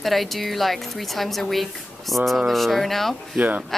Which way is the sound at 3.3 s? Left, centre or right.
Right.